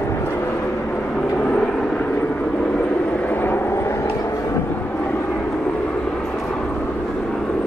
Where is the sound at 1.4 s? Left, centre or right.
Centre.